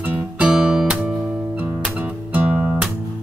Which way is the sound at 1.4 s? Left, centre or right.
Right.